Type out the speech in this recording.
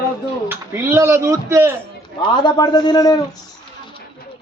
పిల్లల చూస్తే బాధపడతా తిన నేను.